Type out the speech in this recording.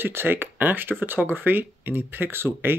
To take astrophotography in the Pixel 8.